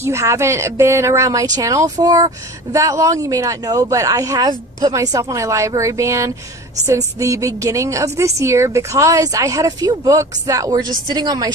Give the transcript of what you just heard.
You haven't been around my channel for that long, you may not know, but I have put myself on a library ban since the beginning of this year because I had a few books that were just sitting on my